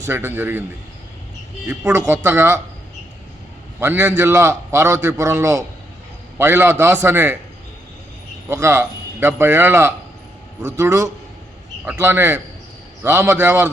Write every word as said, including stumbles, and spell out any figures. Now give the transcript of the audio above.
చేయడం జరిగింది. ఇప్పుడు కొత్తగా మన్యం జిల్లా పార్వతీపురంలో పైలా దాస్ అనే ఒక డెబ్బై ఏళ్ల వృద్ధుడు, అట్లానే రామదేవ.